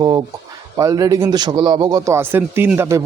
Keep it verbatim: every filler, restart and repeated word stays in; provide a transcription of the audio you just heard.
হোক, অলরেডি কিন্তু সকলে অবগত আছেন, তিন ধাপে।